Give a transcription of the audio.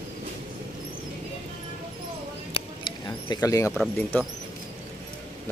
Ayan, kay Kalingap Rab din to.